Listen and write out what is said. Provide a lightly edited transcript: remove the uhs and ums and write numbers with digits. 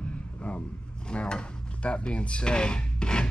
Now, that being said,